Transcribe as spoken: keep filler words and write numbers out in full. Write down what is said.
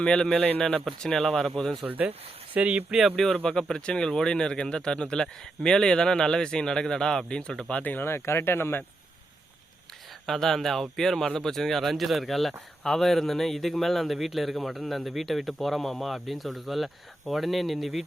மேலும் மேலும் என்னென்ன பிரச்சனையெல்லாம் வரப்போகுதுன்னு சொல்லிட்டு. சரி, இப்படி அப்படி ஒரு பக்கம் பிரச்சனைகள் ஓடின்னு இருக்க இந்த தருணத்தில் மேலும் எதனா நல்ல விஷயம் நடக்குதாடா அப்படின்னு சொல்லிட்டு பார்த்தீங்கன்னா, கரெக்டாக நம்ம அதான் அந்த அவ பேர் மறந்து போச்சுங்க, ரஞ்சிதம் இருக்கால்ல, அவள் இருந்துன்னு இதுக்கு மேலே நான் அந்த வீட்டில் இருக்க மாட்டேன்னு அந்த வீட்டை விட்டு போகிறமாமா அப்படின்னு சொல்லிட்டு சொல்ல, உடனே நீ இந்த வீட்டை.